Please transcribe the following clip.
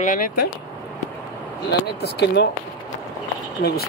La neta es que no me gustó.